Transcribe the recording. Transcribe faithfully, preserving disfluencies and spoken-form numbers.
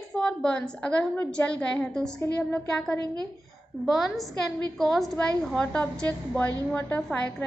For Burns, अगर हम लोग जल गए हैं तो उसके लिए हम लोग क्या करेंगे? Burns can be caused by hot object, boiling water, fire.